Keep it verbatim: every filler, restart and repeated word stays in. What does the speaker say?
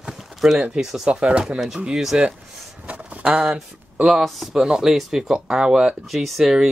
Brilliant piece of software, I recommend you use it. And last but not least, we've got our G-Series.